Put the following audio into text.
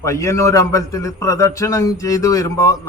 പയ്യന്നൂർ അമ്പലത്തിൽ പ്രദക്ഷിണം ചെയ്തു വരുമ്പോൾ